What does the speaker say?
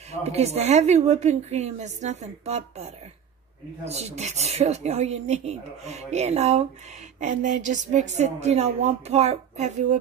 Because the heavy whipping cream is nothing but butter. That's really all you need, you know. And then just mix it, you know, one part heavy whipping.